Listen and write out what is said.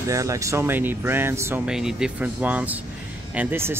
There are like so many brands, so many different ones. And this is